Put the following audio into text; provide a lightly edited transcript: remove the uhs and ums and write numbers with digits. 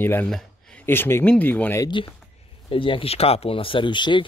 Lenne. És még mindig van egy ilyen kis kápolnaszerűség.